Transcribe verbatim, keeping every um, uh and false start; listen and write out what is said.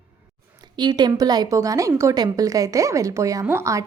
ఈ టెంపుల్ అయిపోగానే ఇంకో టెంపుల్కి అయితే వెళ్ళిపోయాము. ఆ.